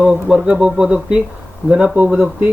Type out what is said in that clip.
ವರ್ಗ ಬಹುಪದೋಕ್ತಿ, ಘನ ಬಹುಪದೋಕ್ತಿ.